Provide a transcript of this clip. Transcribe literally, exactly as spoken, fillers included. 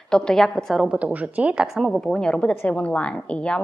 Тобто, як ви це робите у житті, так само ви повинні робити це і в онлайн. І я